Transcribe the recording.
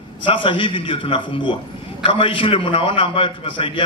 Sasa hivi ndio tunafungua. Kama hii shule mnaona ambayo tumesaidia.